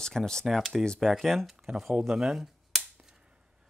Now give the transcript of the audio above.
Just kind of snap these back in, kind of hold them in.